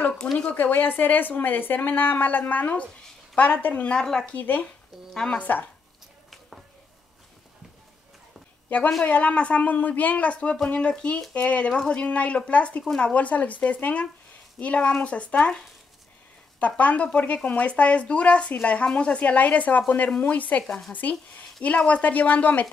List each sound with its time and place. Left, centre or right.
0.2 s a woman's voice: left
0.6 s a woman's voice: left
3.9 s speech: centre
4.3 s a woman's voice: left
5.1 s speech: centre
5.4 s a woman's voice: left
8.6 s a woman's voice: left